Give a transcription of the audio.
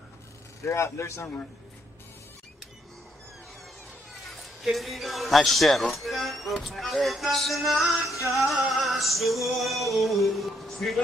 They're out there somewhere. Nice shit.